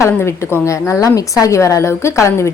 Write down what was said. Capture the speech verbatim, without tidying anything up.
கலந்து விட்டுக்கோங்க. நல்லா மிக்ஸ் ஆகி வர அளவுக்கு கலந்து விட்டு.